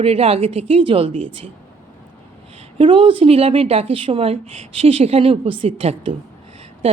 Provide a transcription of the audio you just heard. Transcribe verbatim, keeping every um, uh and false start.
এরা আগে থেকেই জল দিয়েছে। রোজ নিলামের ডাকের সময় সে সেখানে উপস্থিত থাকত।